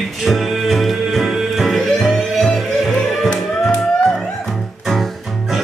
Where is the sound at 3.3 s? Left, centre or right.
Centre.